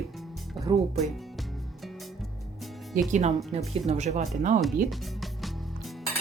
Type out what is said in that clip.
Групи, які нам необхідно вживати на обід.